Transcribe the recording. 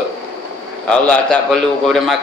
Allah tak perlu kepada makan.